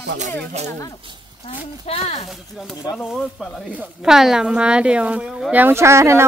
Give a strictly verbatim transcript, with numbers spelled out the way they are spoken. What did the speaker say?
Para Mario. Ya mucha agarren.